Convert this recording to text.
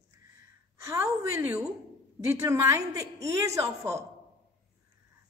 How will you determine the age of a